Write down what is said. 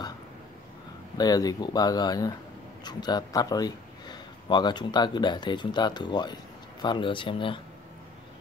Đây là dịch vụ 3G nhé. Chúng ta tắt nó đi. Hoặc là chúng ta cứ để thế, chúng ta thử gọi phát lửa xem nhé.